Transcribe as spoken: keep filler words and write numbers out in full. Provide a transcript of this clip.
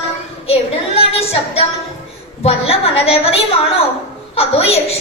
എവിടെ നിന്നാണ് ഈ ശബ്ദം? വല്ല വനദേവതയുമാണോ അതോ യക്ഷി?